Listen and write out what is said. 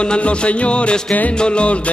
Los señores que no los.